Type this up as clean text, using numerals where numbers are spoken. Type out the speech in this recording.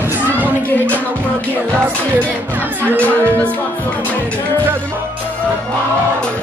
You wanna get in my world, get lost in it. I'm tired of let's walk for a minute.